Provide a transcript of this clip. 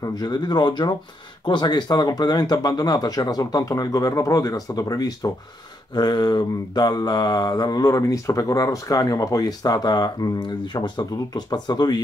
Tecnologia dell'idrogeno, cosa che è stata completamente abbandonata, c'era soltanto nel governo Prodi, era stato previsto dall'allora ministro Pecoraro Scanio, ma poi è stata, diciamo, è stato tutto spazzato via.